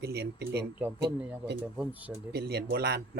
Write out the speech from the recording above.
เป็นเหรียญ จอมพลนี่หยังก็ จอมพลสฤษดิ์ เป็นเหรียญโบราณเน